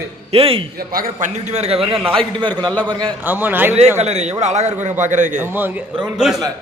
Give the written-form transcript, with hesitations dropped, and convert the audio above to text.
ஏய், இத பாக்குற பன்னி குட்டி மாதிரி இருக்கா பாருங்க, நாய் குட்டி மாதிரி இருக்கும். நல்லா பாருங்க. ஆமா, நாய் ஒரே கலர், எவ்வளவு அழகா இருக்கு பாருங்க பாக்குறதுக்கு. ஆமா, அங்க பிரவுன் கலர்ல.